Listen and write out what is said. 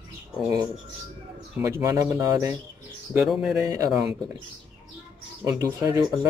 और मजमा ना बना लें, घरों में रहें, आराम करें। और दूसरा जो अल्लाह।